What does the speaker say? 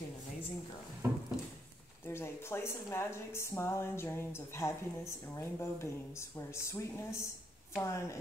An amazing girl. There's a place of magic, smiling dreams of happiness and rainbow beams, where sweetness, fun,